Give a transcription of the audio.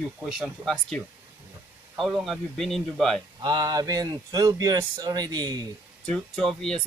Few questions to ask you. How long have you been in Dubai? I've been 12 years already. 12 years.